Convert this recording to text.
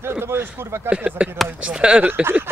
To możesz kurwa karpia zapierdalać w domu. 4.